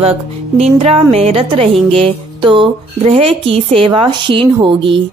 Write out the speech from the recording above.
निंद्रा में रत रहेंगे तो गृह की सेवा क्षीण होगी।